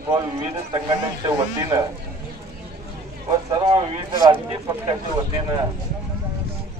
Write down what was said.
व विविध संघटनेच्या वतीनं व सर्व विविध राजकीय पक्षाच्या वतीनं.